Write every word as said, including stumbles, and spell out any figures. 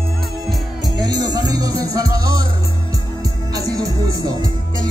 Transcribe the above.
Queridos amigos de El Salvador, ha sido un gusto.